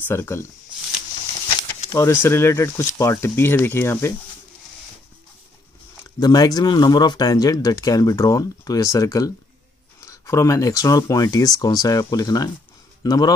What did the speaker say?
Circle. और इससे related कुछ पार्ट भी है, देखिए यहाँ पे। The maximum number of tangent that can be drawn to a circle from an external point is, कौन सा है आपको लिखना है। Number of